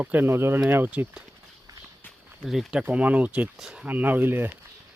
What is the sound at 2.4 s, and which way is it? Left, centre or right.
Speech, centre.